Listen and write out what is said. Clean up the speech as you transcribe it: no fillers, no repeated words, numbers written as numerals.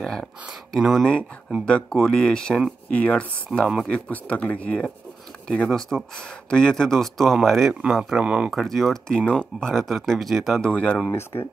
है। इन्होंने the coalition years नामक एक पुस्तक लिखी है। ठीक है दोस्तों, तो ये थे दोस्तों हमारे प्रणब मुखर्जी और तीनों भारत रत्न विजेता 2019 के।